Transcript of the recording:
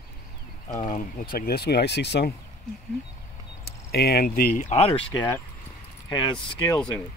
Looks like this. We might see some. And the otter scat has scales in it.